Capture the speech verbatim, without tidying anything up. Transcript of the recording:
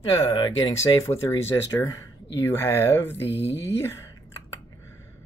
Uh, getting safe with the resistor, you have the